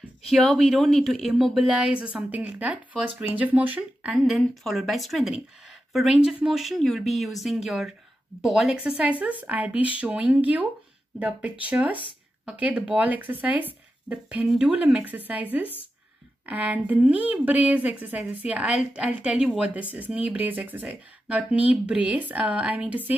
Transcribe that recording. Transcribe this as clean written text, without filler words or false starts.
Here we don't need to immobilize or something like that. First range of motion and then followed by strengthening. For range of motion, you'll be using your ball exercises. I'll be showing you the pictures. Okay, the ball exercise, the pendulum exercises, and the knee brace exercises. Yeah, I'll tell you what this is. Knee brace exercise, not knee brace. I mean to say